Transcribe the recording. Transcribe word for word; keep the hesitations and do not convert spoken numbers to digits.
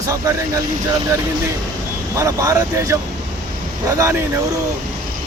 సౌకర్యం కలిగించడం జరిగింది. మన భారతదేశం ప్రధాని నెహ్రూ.